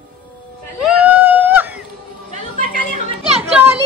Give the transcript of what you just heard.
चलो चलिए।